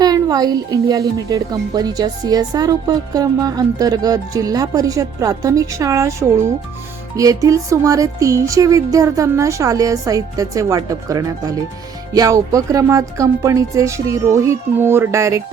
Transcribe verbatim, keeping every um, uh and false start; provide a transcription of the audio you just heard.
And while India limited कंपनीच्या C S R उपक्रमाअंतर्गत जिल्हा परिषद प्राथमिक शाळा शोळू येथील सुमारे तीनशे विद्यार्थ्यांना शालेय साहित्याचे वाटप करण्यात आले. या उपक्रमात कंपनीचे श्री रोहित मोर, डायरेक्टर.